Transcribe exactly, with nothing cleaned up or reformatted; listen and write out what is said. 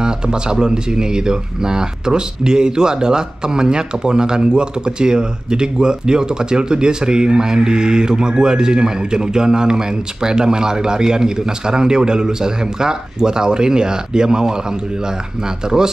tempat sablon di sini gitu. Nah, terus dia itu adalah temennya keponakan gua waktu kecil. Jadi gua dia waktu kecil tuh dia sering main di rumah gua di sini, main hujan-hujanan, main sepeda, main lari-larian gitu. Nah, sekarang dia udah lulus S M K, gua tawarin ya dia mau, alhamdulillah. Nah, terus